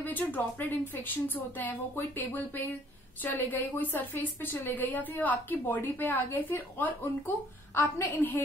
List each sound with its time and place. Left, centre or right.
0.0 s a woman's voice: left